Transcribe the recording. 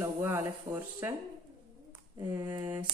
Uguale forse.